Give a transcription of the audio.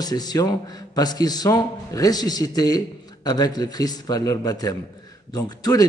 Possession parce qu'ils sont ressuscités avec le Christ par leur baptême. Donc tous les